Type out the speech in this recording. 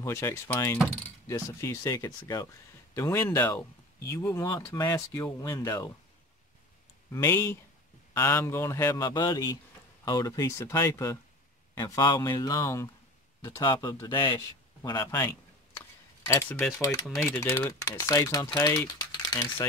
Which I explained just a few seconds ago. The window. You will want to mask your window. Me, I'm going to have my buddy hold a piece of paper and follow me along the top of the dash when I paint. That's the best way for me to do it. It saves on tape and saves